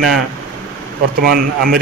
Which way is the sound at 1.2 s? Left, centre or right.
Right.